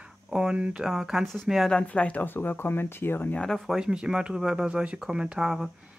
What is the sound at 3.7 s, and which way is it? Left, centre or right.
Speech, centre.